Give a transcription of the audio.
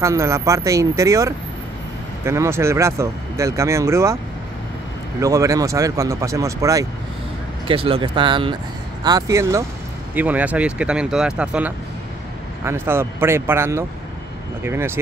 En la parte interior tenemos el brazo del camión grúa. Luego veremos a ver cuando pasemos por ahí qué es lo que están haciendo. Y bueno, ya sabéis que también toda esta zona han estado preparando lo que viene siendo.